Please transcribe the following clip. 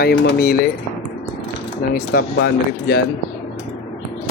Yung mamili ng stop ban rip dyan.